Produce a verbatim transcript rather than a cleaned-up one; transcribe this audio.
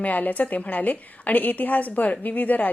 मिळाल्याचं ते म्हणाले आणि इतिहासभर विविध.